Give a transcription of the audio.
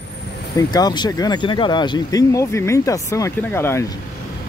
Tem carro chegando aqui na garagem, tem movimentação aqui na garagem.